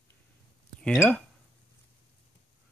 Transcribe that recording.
Yeah?